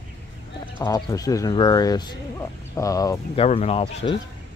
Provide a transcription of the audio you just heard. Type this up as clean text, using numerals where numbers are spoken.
Offices and various government offices.